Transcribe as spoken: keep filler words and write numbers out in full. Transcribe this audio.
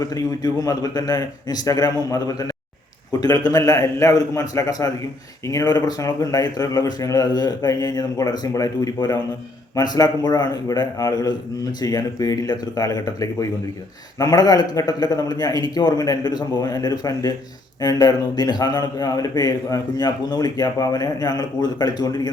തന്നെ യൂട്യൂബും അതുപോലെ തന്നെ ഇൻസ്റ്റാഗ്രാമും അതുപോലെ തന്നെ കുട്ടികൾക്കെന്നല്ല എല്ലാവർക്കും മനസ്സിലാക്കാൻ സാധിക്കും. ഇങ്ങനെയുള്ള ഓരോ പ്രശ്നങ്ങളൊക്കെ ഉണ്ടായി ഇത്രയുള്ള വിഷയങ്ങൾ അത് കഴിഞ്ഞ് കഴിഞ്ഞാൽ നമുക്ക് വളരെ സിമ്പിളായിട്ട് ഊരി പോരാമെന്ന് മനസ്സിലാക്കുമ്പോഴാണ് ഇവിടെ ആളുകൾ ഒന്നും ചെയ്യാൻ പേടിയില്ലാത്തൊരു കാലഘട്ടത്തിലേക്ക് പോയിക്കൊണ്ടിരിക്കുന്നത്. നമ്മുടെ കാലഘട്ടത്തിലൊക്കെ നമ്മൾ ഞാൻ എനിക്ക് ഓർമ്മയുണ്ട്, എന്റെ ഒരു സംഭവം, എന്റെ ഒരു ഫ്രണ്ട് ഉണ്ടായിരുന്നു, ദിൻഹ എന്നാണ് അവന്റെ പേര്, കുഞ്ഞാപ്പൂ എന്ന് വിളിക്കുക. അപ്പോൾ അവനെ ഞങ്ങൾ കൂടുതൽ കളിച്ചുകൊണ്ടിരിക്കുന്ന.